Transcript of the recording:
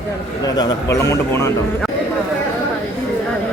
അതാ അതാ വെള്ളം കൊണ്ട് പോണുണ്ടോ?